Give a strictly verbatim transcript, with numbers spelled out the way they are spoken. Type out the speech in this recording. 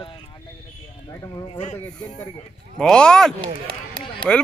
Right over the गेंद करेंगे। Ball. Well.